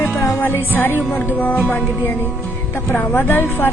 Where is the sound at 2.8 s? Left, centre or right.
Left.